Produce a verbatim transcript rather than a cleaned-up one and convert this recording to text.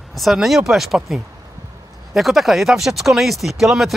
Zase není úplně špatný. Jako takhle, je tam všecko nejistý. Kilometry.